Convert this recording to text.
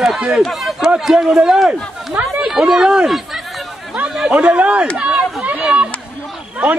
Captain on the line. On the line. On the line. On